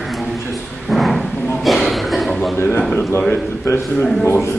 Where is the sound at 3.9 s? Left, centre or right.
Centre.